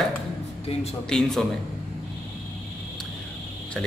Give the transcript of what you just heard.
300 में। चलिए।